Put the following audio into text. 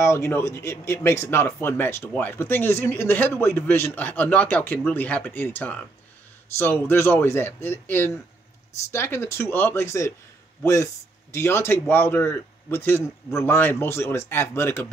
You know, it makes it not a fun match to watch. But thing is, in the heavyweight division, a knockout can really happen anytime. So there's always that. And stacking the two up, like I said, with Deontay Wilder, with his relying mostly on his athletic